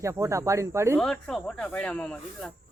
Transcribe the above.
ફોટા પાડીને પાડીને. 150 ફોટા પડ્યા મામા, કેટલા?